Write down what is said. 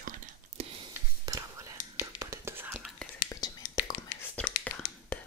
Però volendo potete usarlo anche semplicemente come struccante.